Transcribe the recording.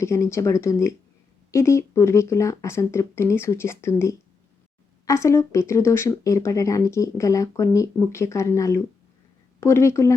పరిగణించబడుతుంది. ఇది పూర్వీకుల అసంతృప్తిని సూచిస్తుంది. అసలు పితృదోషం ఏర్పడడానికి గల కొన్ని ముఖ్య కారణాలు: పూర్వీకుల.